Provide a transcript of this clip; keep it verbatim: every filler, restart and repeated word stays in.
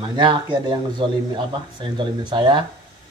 Banyak ya ada yang zolimi apa? Saya yang zolimin saya.